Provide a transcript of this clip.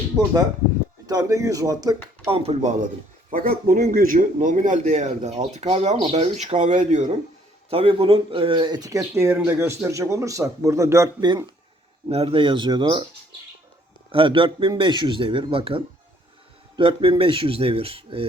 Burada bir tane de 100 wattlık ampul bağladım. Fakat bunun gücü nominal değerde 6 kW ama ben 3 kW diyorum. Tabii bunun etiket değerini de gösterecek olursak burada 4000 nerede yazıyordu? Ha, 4500 devir bakın. 4500 devir.